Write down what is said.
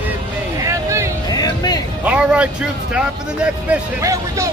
And me. And me. And me. All right, troops, time for the next mission. Where we go?